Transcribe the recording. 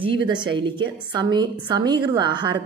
ജീവിതശൈലിക്ക് സമീകൃത ആഹാര.